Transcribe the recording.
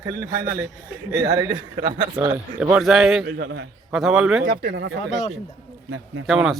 খেলিনি ফাইনালে। আর এটা তো এ পর্যায়ে কথা বলবে। কেমন আছো?